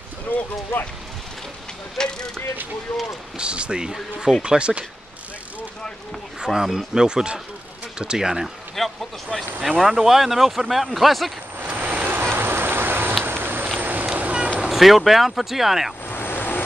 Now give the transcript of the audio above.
Inaugural race. So thank you again for your. This is the full classic from Milford to Te Anau. Help put this race together. And we're underway in the Milford Mountain Classic. Field bound for Te Anau.